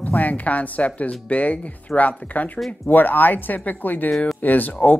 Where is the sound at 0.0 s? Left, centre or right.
Left.